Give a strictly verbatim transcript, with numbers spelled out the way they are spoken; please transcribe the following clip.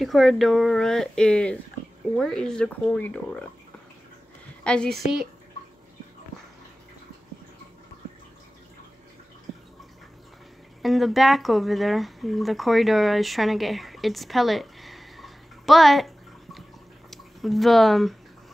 The Corydoras is, where is the Corydoras? As you see, in the back over there, the Corydoras is trying to get its pellet, but the